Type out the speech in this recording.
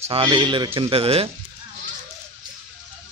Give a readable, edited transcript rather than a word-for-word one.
சாலையில் இருக்கின்றது.